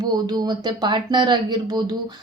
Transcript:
ಮತ್ತು ಪಾರ್ಟ್ನರ್ ಆಗಿರ್ಬೋದು.